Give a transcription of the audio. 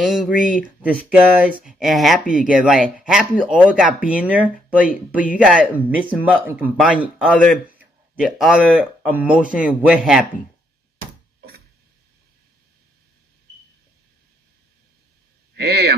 Angry, disgust, and happy together. Like, happy all got be in there, but you gotta mix them up and combine the other emotion with happy. Hey, I'm